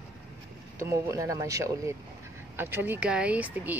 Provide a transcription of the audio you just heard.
Tumubo na naman siya ulit. Actually guys, tig